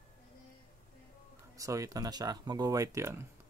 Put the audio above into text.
So, ito na siya. Mag-white yun.